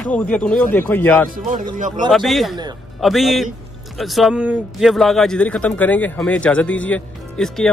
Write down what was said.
ठोक दिया तूने, ये देखो यार। अभी सो हम ये व्लॉग आज इधर ही ख़त्म करेंगे, हमें इजाज़त दीजिए। इसकी।